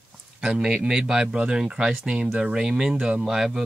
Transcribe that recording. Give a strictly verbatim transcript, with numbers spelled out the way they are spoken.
And made, made by a brother in Christ named uh, Raymond uh, Maiava.